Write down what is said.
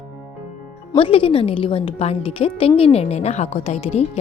ಮೊದಲಿಗೆ ನಾನಿಲ್ಲಿ ಒಂದು ಬಾಣಲಿಗೆ ತೆಂಗಿನ ಎಣ್ಣೆನ ಹಾಕೋತಾ ಇದ್ದೀನಿ.